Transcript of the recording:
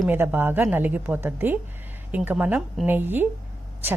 మీద బాగా నలిగిపోతుంది. ఇంకా మనం నెయ్యి,